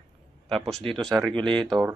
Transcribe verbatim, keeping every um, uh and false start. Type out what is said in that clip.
Tapos dito sa regulator,